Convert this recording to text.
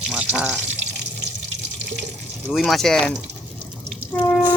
মাথা রুই মাছের।